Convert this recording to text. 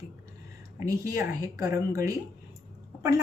आणि ही आहे करंगळी. आपण.